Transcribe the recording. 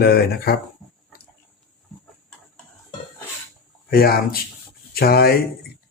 เลยนะครับ พยายามใช้